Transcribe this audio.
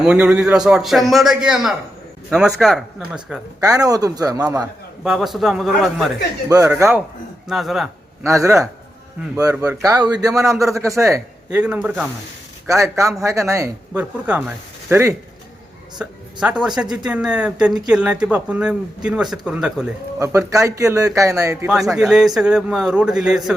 मग निवडून येतील असं वाटतं? 100% येणार. नमस्कार. नमस्कार. काय नाव हो तुमचं मामा? बाबा सुद्धा दामोदर वाघमारे. बर, गाव? नाजरा. नाजरा. बर बर. काय विद्यमान आमदाराचं कसं आहे? एक नंबर काम आहे. काय काम आहे का नाही? भरपूर काम आहे. तरी? 60 वर्षात जे त्यांनी केलं नाही ते बापून 3 वर्षात करून दाखवले. पण काय केलं काय नाही ते तर सांगा. पाणी दिले सगळे, रोड दिले.